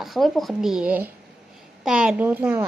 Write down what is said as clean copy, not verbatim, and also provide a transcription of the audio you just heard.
เขาไม่เป็นคนดีเลย แต่โดนัล